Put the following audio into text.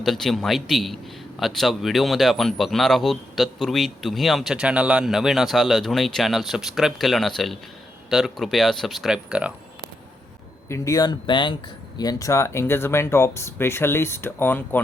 बद्दलची माहिती आजच्या व्हिडिओमध्ये आपण बघणार आहोत. तत्पूर्वी तुम्ही आमच्या चॅनलला नवीन असाल, अजूनही चॅनल सबस्क्राईब केलं नसेल तर कृपया सबस्क्राईब करा. इंडियन बँक यांच्या engagement of specialist on.